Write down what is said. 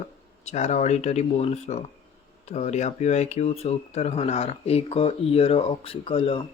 चार auditory bones. तर या PYQचं उत्तर होणार 1, इयर ऑसिकल.